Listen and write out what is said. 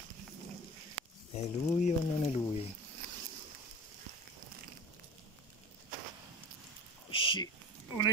È lui o non è lui? Sì.